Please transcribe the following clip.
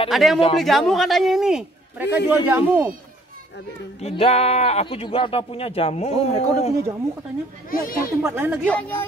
Ada yang mau beli jamu katanya ini. Mereka jual jamu. Tidak, aku juga udah punya jamu. Oh, mereka udah punya jamu katanya. Yuk, cari tempat lain lagi yuk.